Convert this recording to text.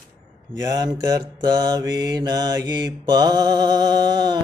ഞാൻ കർത്താവിനായി.